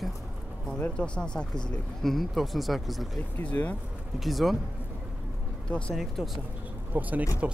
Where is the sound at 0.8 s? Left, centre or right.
Centre.